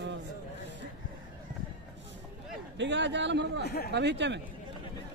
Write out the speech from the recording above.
ᱴᱷᱤᱠ ᱜᱮᱭᱟ, ᱟᱞᱚᱢ ᱦᱚᱨᱚᱵᱚᱨᱚᱜᱼᱟ, ᱫᱟᱹᱵᱤ ᱦᱚᱪᱚᱭ ᱢᱮ᱾